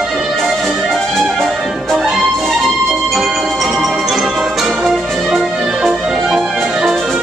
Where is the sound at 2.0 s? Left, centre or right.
Centre.